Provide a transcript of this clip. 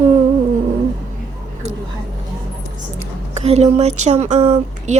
Keluhan yang Kalau macam.